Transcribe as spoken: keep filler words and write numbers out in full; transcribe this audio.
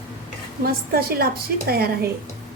मस्त अशी लापशी तयार आहे.